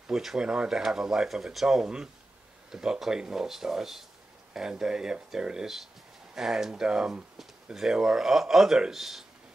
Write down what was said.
Which went on to have a life of its own, the Buck Clayton All-Stars. And yeah, there it is. And there were others.